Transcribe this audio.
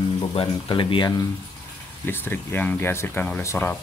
Beban kelebihan listrik yang dihasilkan oleh solar.